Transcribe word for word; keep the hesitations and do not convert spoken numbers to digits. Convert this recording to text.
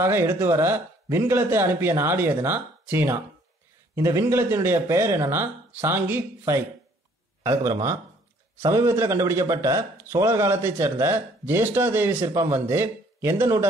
எடுத்து வர விண்கலத்தை அனுப்பிய நாடு எதுனா சீனா. இந்த விண்கலத்தினுடைய பெயர் என்னன்னா சாங்கி ஃபைவ். அதுக்கப்புறமா சமீபத்தில் கண்டுபிடிக்கப்பட்ட சோழர் காலத்தைச் சேர்ந்த ஜேஷ்டா தேவி சிற்பம் வந்து எந்த நூற்றாண்டில்?